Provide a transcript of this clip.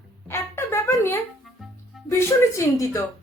একটা ব্যাপার নিয়ে ভীষণই চিন্তিত।